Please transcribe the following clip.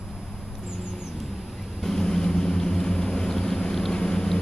(no speech)